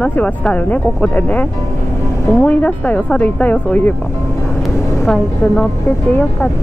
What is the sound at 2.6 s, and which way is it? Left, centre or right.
Speech, left.